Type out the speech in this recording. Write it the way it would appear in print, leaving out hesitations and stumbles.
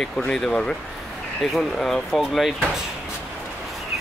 Check করে নিতে পারবেন। দেখুন, ফগ লাইট।